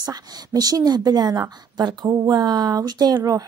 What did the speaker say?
صح ماشي نهبل أنا برك، هو واش داير روحو.